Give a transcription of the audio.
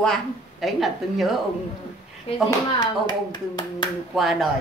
Quang đấy là tôi nhớ ông. Cái gì mà ông qua đời.